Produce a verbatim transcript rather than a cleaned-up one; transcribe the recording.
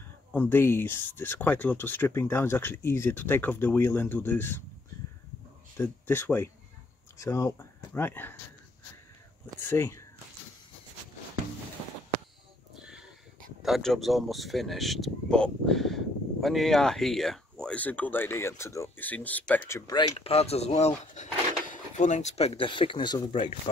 On these, there's quite a lot of stripping down. It's actually easier to take off the wheel and do this the, this way. So, right, let's see. That job's almost finished, but when you are here, what is a good idea to do is inspect your brake pads as well. If you want to inspect the thickness of the brake